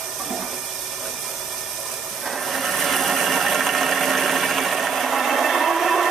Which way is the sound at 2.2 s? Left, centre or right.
Centre.